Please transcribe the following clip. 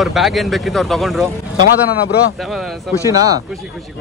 ಅವ್ರ ಬ್ಯಾಗ್ ಏನ್ ಬೇಕಿತ್ತು ಅವ್ರು ತಗೊಂಡ್ರು. ಸಮಾಧಾನನಾ ಬ್ರೋ? ಖುಷಿನಾ? ಖುಷಿ ಖುಷಿ.